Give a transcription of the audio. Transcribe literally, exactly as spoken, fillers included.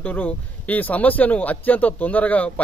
ఈ సమస్యను అత్యంత తొందరగా.